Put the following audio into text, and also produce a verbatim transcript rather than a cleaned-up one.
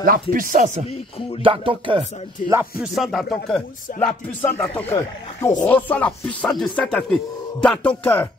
La puissance dans ton cœur. La puissance dans ton cœur. La puissance dans ton cœur. Tu reçois la puissance du Saint-Esprit dans ton cœur.